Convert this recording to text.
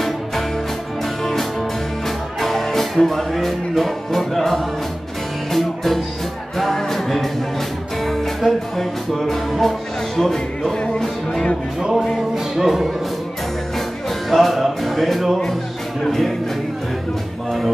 Tu madre no podrá interceptarme, perfecto, hermoso, veloz, luminoso, caramelos de miel entre tus manos.